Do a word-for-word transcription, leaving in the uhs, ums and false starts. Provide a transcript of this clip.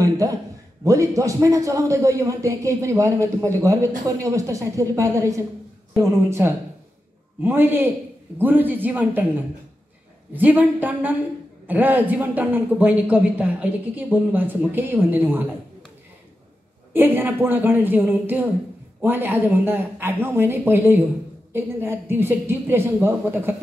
भने त भोलि दस महिना चलाउँदै गइयो भने त्यहाँ केही पनि भएन भने त मैले घर बेच्नुपर्ने अवस्था साथीहरूले पार्दा रहेछन्। हुनुहुन्छ। मैले गुरुजी जीवन टन्डन, जीवन टन्डन र जीवन टन्डनको बहिनी कविता अहिले के के बोल्नु भएको छ म केही भन्दिनँ उहाँलाई। एकजना पूर्ण कणेलजी हुनुहुन्थ्यो, उहाँले आजभन्दा आठ नौ महिनै पहिल्यै हो, एक दिन रात दिउँसो डिप्रेसन भयो, म त खत्तम।